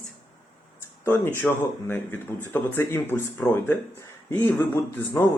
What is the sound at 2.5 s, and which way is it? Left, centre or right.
Speech, left.